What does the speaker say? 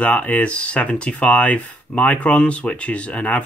That is 75 microns, which is an